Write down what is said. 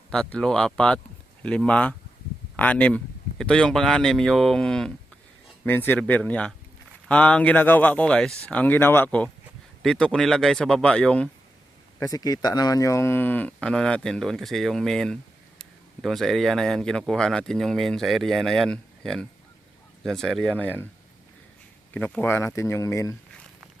Tatlo, apat, lima, anim. Ito yung pang-anim, yung main server niya. Ang ginagawa ko guys, ang ginawa ko, dito ko nilagay sa baba yung, kasi kita naman yung ano natin doon, kasi yung main doon sa area na yan, kinukuha natin yung main sa area na yan. Yan. Diyan sa area na yan. Kinukuha natin yung main.